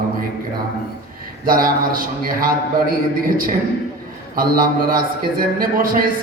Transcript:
যারা আমার সঙ্গে হাত বাড়িয়ে দিয়েছেন, আল্লাহ আমরা আজকে যেমনে বসাইছি।